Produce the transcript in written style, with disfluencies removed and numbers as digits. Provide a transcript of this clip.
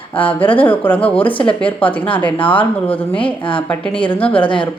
விரதம் இருக்கிறவங்க ஒரு சில பேர் பார்த்திங்கன்னா அன்றைய நாள் முழுவதுமே பட்டினி இருந்தும் விரதம் இருப்பாங்க.